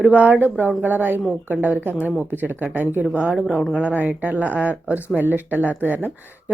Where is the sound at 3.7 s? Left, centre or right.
Right.